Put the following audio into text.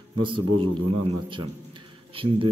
Nasıl bozulduğunu anlatacağım. Şimdi.